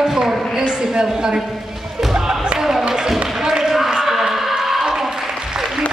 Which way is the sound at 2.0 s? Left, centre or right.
Centre.